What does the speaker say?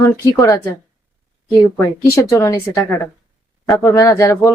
এখন কি করা যায়, কি উপায়, কিসের জন্য নিছে টাকাটা? তারপর ম্যানেজার বলল।